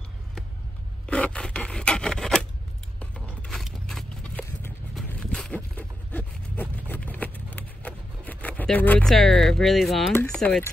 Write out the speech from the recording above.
The roots are really long, so it's